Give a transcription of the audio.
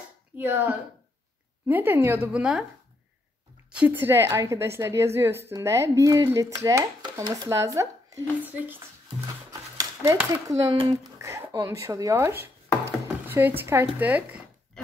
Yok. Ne deniyordu buna? Kitre arkadaşlar, yazıyor üstünde. 1 litre olması lazım. Litre kitre. Ve tek kullanımlık olmuş oluyor. Şöyle çıkarttık.